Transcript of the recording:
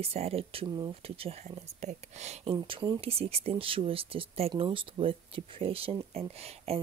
Decided to move to Johannesburg. In 2016, she was diagnosed with depression and